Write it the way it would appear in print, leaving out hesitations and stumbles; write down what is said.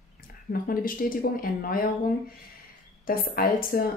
Nochmal die Bestätigung, Erneuerung, das Alte